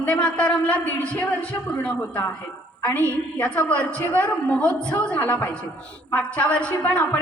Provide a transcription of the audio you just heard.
वंदे मातरमला 150 वर्ष पूर्ण होत आहेत आणि याचा वरचेवर महोत्सव झाला पाहिजे. मागच्या वर्षी पण आपण.